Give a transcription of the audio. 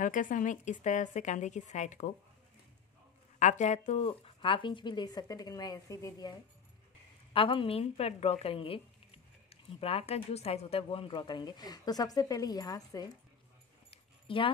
हल्का सा हमें इस तरह से कंधे की साइड को, आप चाहे तो हाफ इंच भी ले सकते हैं, लेकिन मैं ऐसे ही दे दिया है। अब हम main part draw करेंगे। ब्रा का जो साइज़ होता है वो हम ड्रॉ करेंगे। तो सबसे पहले यहाँ